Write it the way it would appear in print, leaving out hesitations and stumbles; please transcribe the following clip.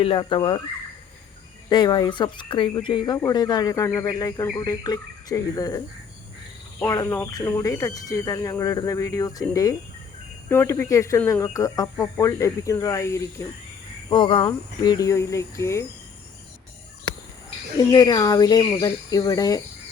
ഇല്ലാത്തവർ ദയവായി സബ്സ്ക്രൈബ് ചെയ്യുക. കൂടെ താഴെ കാണുന്ന ബെല്ലൈക്കൺ കൂടി ക്ലിക്ക് ചെയ്ത് ഓൾ എന്ന ഓപ്ഷൻ കൂടി ടച്ച് ചെയ്താൽ ഞങ്ങളിടുന്ന വീഡിയോസിന്റെ നോട്ടിഫിക്കേഷൻ നിങ്ങൾക്ക് അപ്പോൾ ലഭിക്കുന്നതായിരിക്കും. പോകാം വീഡിയോയിലേക്ക്. ഇന്ന് രാവിലെ മുതൽ ഇവിടെ